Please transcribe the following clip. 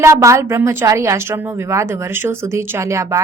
બાલ બ્રહ્મચારી આશ્રમનો વિવાદ વર્ષો સુધી ચાલ્યા બાદ.